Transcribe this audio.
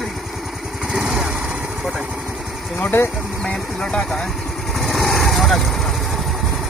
പോട്ടെ, ഇങ്ങോട്ട് മേലോട്ടാക്കാം, അങ്ങോട്ടാക്കാം.